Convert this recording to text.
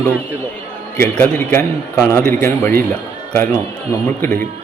കേൾക്കാതിരിക്കാനും കാണാതിരിക്കാനും വഴിയില്ല. കാരണം നമ്മൾക്കിടയിൽ.